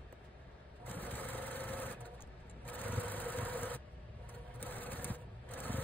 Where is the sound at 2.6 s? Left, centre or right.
Centre.